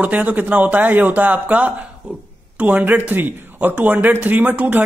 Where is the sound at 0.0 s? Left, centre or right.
Right.